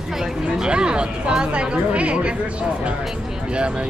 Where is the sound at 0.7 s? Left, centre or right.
Centre.